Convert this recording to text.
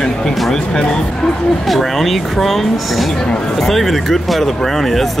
And pink rose petals. Brownie crumbs? Brownie crumbs. That's not even the good part of the brownie. That's